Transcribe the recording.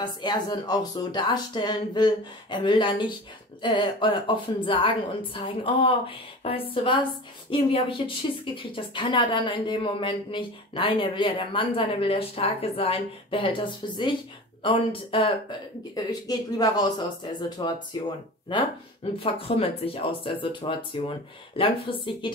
Was er dann auch so darstellen will. Er will da nicht offen sagen und zeigen, oh, weißt du was, irgendwie habe ich jetzt Schiss gekriegt, das kann er dann in dem Moment nicht. Nein, er will ja der Mann sein, er will der Starke sein, behält das für sich und geht lieber raus aus der Situation, ne? Und verkrümmelt sich aus der Situation. Langfristig geht